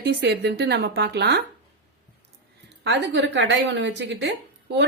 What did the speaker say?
செய்யறதுன்ட்டு நம்ம பார்க்கலாம். அதுக்கு ஒரு கடாய் ஒன்று வச்சுக்கிட்டு 1